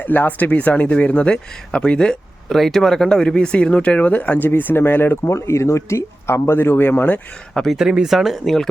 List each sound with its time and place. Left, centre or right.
0.0 s speech: left
7.5 s speech: centre
7.8 s speech: centre